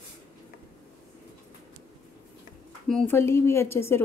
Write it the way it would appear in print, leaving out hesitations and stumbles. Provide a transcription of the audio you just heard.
मूंगफली भी अच्छे से।